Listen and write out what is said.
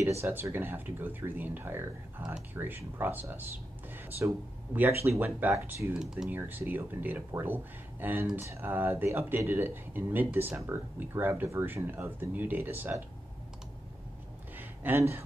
Data sets are going to have to go through the entire curation process. So we actually went back to the New York City Open Data Portal, and they updated it in mid-December. We grabbed a version of the new data set. And